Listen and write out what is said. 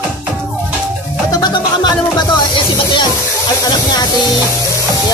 Bato, bato, baka maano mo ba to? Eh, si Bato yan. Anak ni ate.